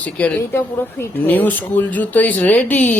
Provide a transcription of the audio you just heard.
এইটা পুরো fit. New school জুতো is ready.